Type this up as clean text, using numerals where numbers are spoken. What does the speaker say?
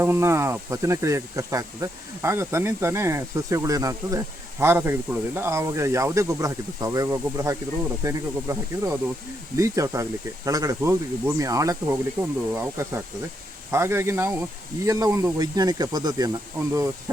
ಪಚನಕ್ರಿಯೆಗೆ ಕಷ್ಟ ಆಗ್ತದೆ. ಆಗ ತನ್ನಿಂತಾನೇ ಸಸ್ಯಗಳು ಏನಾಗ್ತದೆ, ಆಹಾರ ತೆಗೆದುಕೊಳ್ಳೋದಿಲ್ಲ. ಆವಾಗ ಯಾವುದೇ ಗೊಬ್ಬರ ಹಾಕಿದ್ರು, ಸಾವಯವ ಗೊಬ್ಬರ ಹಾಕಿದ್ರು, ರಾಸಾಯನಿಕ ಗೊಬ್ಬರ ಹಾಕಿದ್ರು, ಅದು ಲೀಚ್ ಔಟ್ ಆಗಲಿಕ್ಕೆ, ಕೆಳಗಡೆ ಹೋಗಲಿಕ್ಕೆ, ಭೂಮಿ ಆಳಕ್ಕೆ ಹೋಗಲಿಕ್ಕೆ ಒಂದು ಅವಕಾಶ ಆಗ್ತದೆ. ಹಾಗಾಗಿ ನಾವು ಈ ಎಲ್ಲ ಒಂದು ವೈಜ್ಞಾನಿಕ ಪದ್ಧತಿಯನ್ನು ಒಂದು.